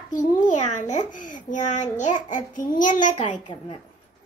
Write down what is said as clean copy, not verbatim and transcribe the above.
പിന്നെയാണ് ഞാൻ തിങ്ങനെ കഴിക്കുന്നത്.